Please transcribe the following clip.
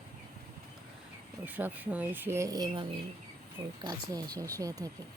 ও সব সময় শুয়ে এভাবেই ওর কাছে এসে শুয়ে থাকে।